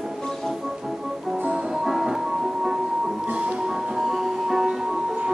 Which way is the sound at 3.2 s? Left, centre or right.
Right.